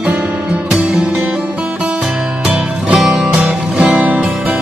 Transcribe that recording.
(no speech)